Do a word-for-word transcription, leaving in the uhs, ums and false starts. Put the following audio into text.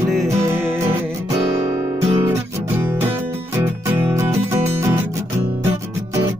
ليه.